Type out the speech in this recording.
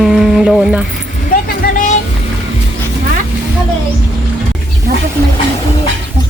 Lona. Hindi, tanggalin. Ha? Tanggalin. Tapos may ipit.